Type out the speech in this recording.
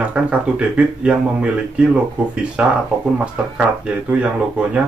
Gunakan kartu debit yang memiliki logo Visa ataupun Mastercard, yaitu yang logonya